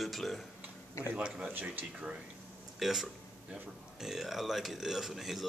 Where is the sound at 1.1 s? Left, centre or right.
Right.